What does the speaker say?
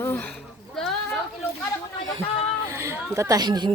Punta tayo din.